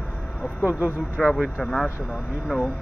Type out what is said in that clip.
Of course, those who travel international, you know.